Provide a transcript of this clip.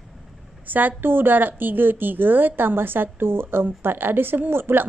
1 darab 3, 3 tambah 1, 4. Ada semut pula.